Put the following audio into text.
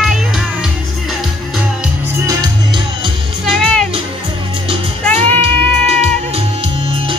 Siren! Siren!